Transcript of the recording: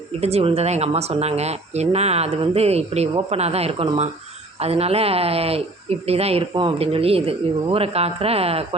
இடிஞ்சு விழுந்ததாக எங்கள் அம்மா சொன்னாங்க. என்ன அது வந்து இப்படி ஓப்பனாக தான் இருக்கணுமா, அதனால இப்படி தான் இருக்கும் அப்படின்னு சொல்லி இது ஊரை காக்கிற.